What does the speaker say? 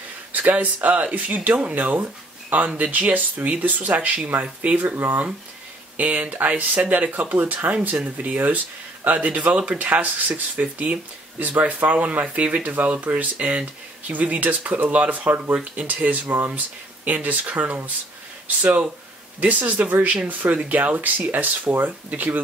So guys, if you don't know, on the GS3, this was actually my favorite ROM, and I said that a couple of times in the videos. The developer Task650 is by far one of my favorite developers, and he really does put a lot of hard work into his ROMs and his kernels. So this is the version for the Galaxy S4 that he